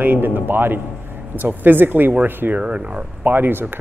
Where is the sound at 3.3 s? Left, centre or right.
Right.